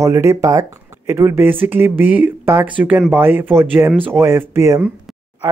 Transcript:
Holiday pack. It will basically be packs you can buy for gems or FPM. I